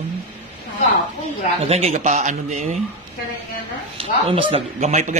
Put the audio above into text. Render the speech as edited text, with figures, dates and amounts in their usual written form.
Gapon, grabe. Daghan kay pa ano di eh. Uy, mas gamay pa.